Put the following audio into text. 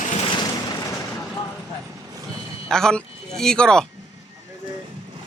এখন ই করো।